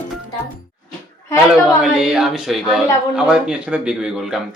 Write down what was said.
Hello বাঙালি, আমি সৈকত। আমাদের নিয়ে সাথে big big welcome.